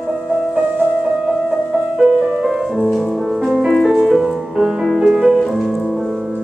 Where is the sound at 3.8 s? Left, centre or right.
Centre.